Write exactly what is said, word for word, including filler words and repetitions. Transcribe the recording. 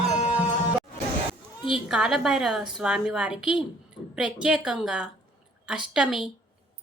ఈ కాలభైరవ స్వామి వారికి ప్రత్యేకంగా అష్టమి.